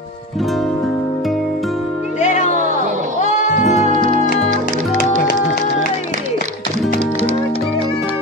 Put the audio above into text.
ゼロ。おー、すごい。